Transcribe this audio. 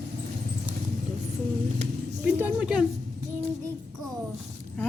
The full. Pintuan mo dyan. Hindi ko. Ha?